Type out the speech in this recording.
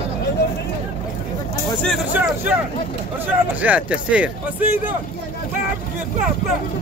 وزيد رجع رجع رجع رجع التسير. وزيد طلع طلع طلع.